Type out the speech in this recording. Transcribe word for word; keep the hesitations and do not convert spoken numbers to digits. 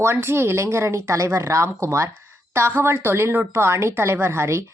ஒன்றிய இளைஞரணி தலைவர் ராம்குமார், தகவல் தொழில்நுட்ப அணி தலைவர் ஹரி.